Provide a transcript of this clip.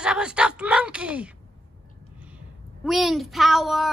I'm a stuffed monkey. Wind power.